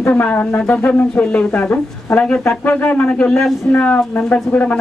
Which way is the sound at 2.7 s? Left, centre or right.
Left.